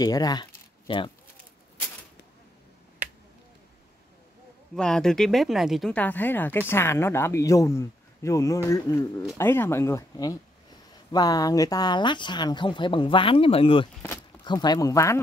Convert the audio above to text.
Chĩa ra. Dạ. Và từ cái bếp này thì chúng ta thấy là cái sàn nó đã bị dồn nó ấy ra mọi người. Đấy. Và người ta lát sàn không phải bằng ván nhé mọi người, không phải bằng ván.